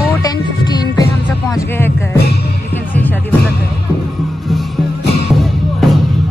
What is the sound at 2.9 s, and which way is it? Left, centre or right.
Music, centre.